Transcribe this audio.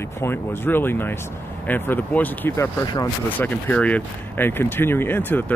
Point was really nice. And for the boys to keep that pressure on to the second period and continuing into the third.